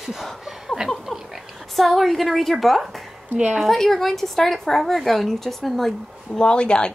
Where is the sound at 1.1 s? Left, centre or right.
Centre.